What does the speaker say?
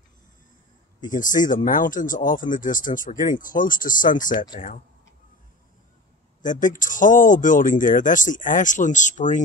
You can see the mountains off in the distance. We're getting close to sunset now. That big tall building there, that's the Ashland Spring.